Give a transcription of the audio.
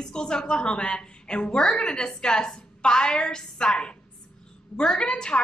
Schools Oklahoma, and we're going to discuss fire science. We're going to talk